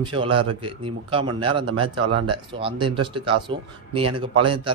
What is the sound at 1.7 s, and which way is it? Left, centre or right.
Speech, right.